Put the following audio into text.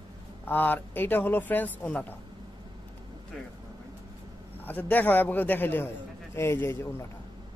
আর এইটা হলো ফ্রেন্ডস ওড়নাটা। আচ্ছা দেখাও, এবং দেখাইলে হয়। এই যে ওড়নাটা।